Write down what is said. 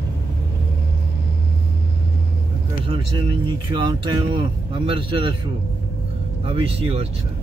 Takhle jsem si ničil anténu na Mercedesu, na vysílačce.